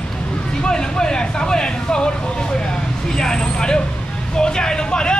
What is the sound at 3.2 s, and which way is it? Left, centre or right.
Vehicle, centre.